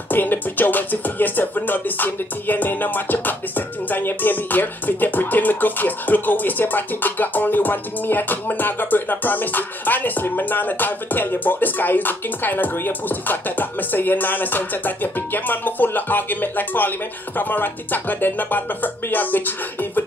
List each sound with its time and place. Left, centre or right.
0.1 s music: left